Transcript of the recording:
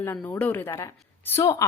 ನೋಡೋರಿದ್ದಾರೆ. So.